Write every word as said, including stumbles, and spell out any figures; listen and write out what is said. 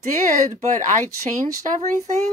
Did, but I changed everything.